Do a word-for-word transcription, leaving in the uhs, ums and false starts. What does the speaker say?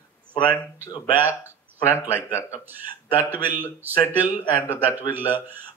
Front, back, front like that. That will settle and that will uh,